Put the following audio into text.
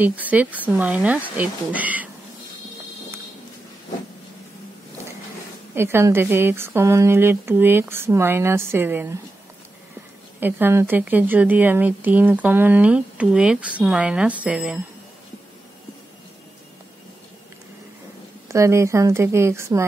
6x minus 21। এখান থেকে x common নিলে 2x minus 7, এখান থেকে যদি আমি 3 কমন নিই 2x minus 7, তাহলে এখান থেকে এক্স।